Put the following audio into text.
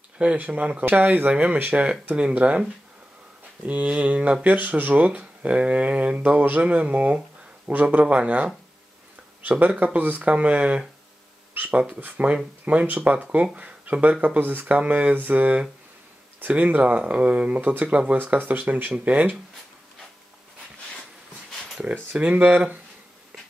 Hej, siemanko. Dzisiaj zajmiemy się cylindrem i na pierwszy rzut dołożymy mu użebrowania. Żeberka pozyskamy w moim przypadku żeberka pozyskamy z cylindra motocykla WSK 175. Tu jest cylinder.